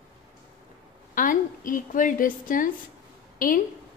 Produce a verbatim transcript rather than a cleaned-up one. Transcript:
Unequal distance in.